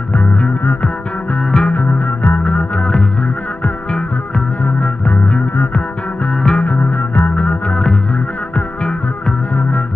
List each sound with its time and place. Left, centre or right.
0.1 s music: left
1.4 s music: centre
1.7 s music: left
4.6 s music: left
6.3 s music: centre
6.6 s music: left
7.3 s music: left
9.6 s music: left